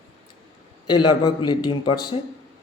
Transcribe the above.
এই লার্ভাগুলি ডিম পাড়ছে।